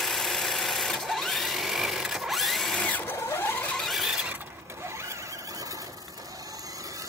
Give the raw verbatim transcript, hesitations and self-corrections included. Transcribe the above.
(no speech)